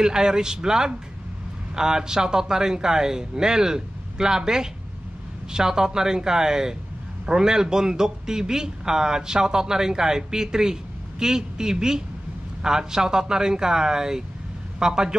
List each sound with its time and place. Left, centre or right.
0.0 s speech: centre